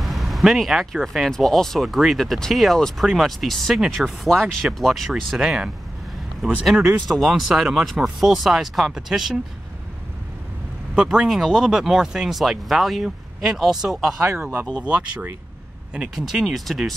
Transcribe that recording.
Many Acura fans will also agree that the TL is pretty much the signature flagship luxury sedan. It was introduced alongside a much more full-size competition, but bringing a little bit more things like value and also a higher level of luxury, and it continues to do